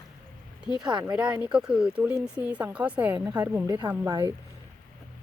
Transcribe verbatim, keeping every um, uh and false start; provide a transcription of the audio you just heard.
ที่ขาดไม่ได้นี่ก็คือจุลินทรีย์สังเคราะห์แสงนะคะที่ผมได้ทำไว้